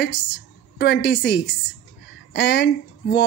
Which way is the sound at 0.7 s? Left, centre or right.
Left.